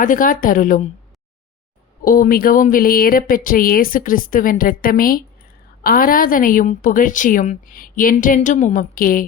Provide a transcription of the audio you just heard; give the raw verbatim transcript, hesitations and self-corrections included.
பாதுகாத்தருளும். ஓ மிகவும் விலையேறப் பெற்ற இயேசு கிறிஸ்துவின் இரத்தமே, ஆராதனையும் புகழ்ச்சியும் என்றென்றும் உமக்கே.